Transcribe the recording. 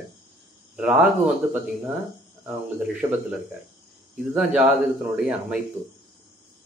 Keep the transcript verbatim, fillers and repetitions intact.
ராகு வந்து பார்த்திங்கன்னா உங்களுக்கு ரிஷபத்தில் இருக்கார். இதுதான் ஜாதகத்தினுடைய அமைப்பு.